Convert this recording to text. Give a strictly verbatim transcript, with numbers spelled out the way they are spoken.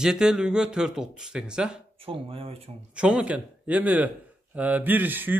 Жети элүүгө төрт отуз деңиз, э? Чоң, аябай чоң. Чоң экен. Эми бир үй.